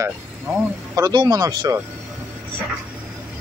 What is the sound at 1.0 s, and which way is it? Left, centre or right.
Speech, right.